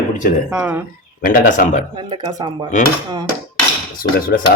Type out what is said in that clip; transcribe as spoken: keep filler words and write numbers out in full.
பிடிச்சது ஆ. வெண்டைக்காய் சாம்பார். வெண்டைக்காய் சாம்பார். ம். ஆ. சுட சுட.